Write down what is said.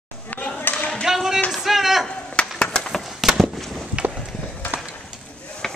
You got one in the center.